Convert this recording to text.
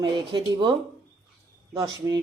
রেখে দিব 10 মিনিট।